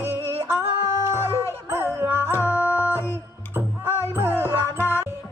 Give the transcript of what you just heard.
เอ้ยเมื่อเอ้ย เอ้ยเมื่อนั้น